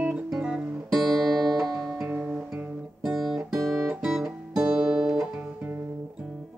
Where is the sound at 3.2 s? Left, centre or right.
Centre.